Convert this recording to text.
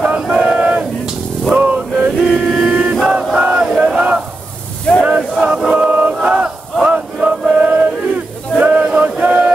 Καλμένοι τον Έλληνα τα ιερά και στα πρώτα ανδρωμένοι και.